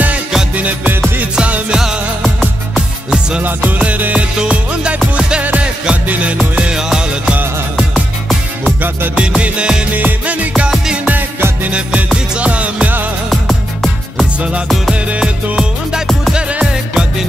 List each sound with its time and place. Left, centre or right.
0.6 s music: right
1.8 s music: centre
3.4 s music: right
8.8 s music: right
9.2 s music: centre
12.4 s music: right
15.0 s music: right